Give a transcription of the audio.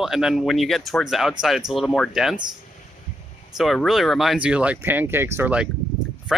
And then when you get towards the outside, it's a little more dense. So it really reminds you like pancakes or like